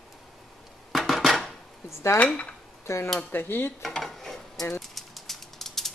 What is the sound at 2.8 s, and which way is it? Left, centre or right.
Speech, left.